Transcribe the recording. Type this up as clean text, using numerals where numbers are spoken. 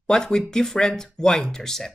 but with different y-intercept.